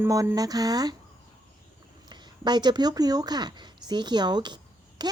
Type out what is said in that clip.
มนๆนะคะ ใบจะพลิ้วๆค่ะ สีเขียว